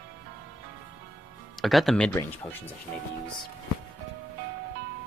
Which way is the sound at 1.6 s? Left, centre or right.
Centre.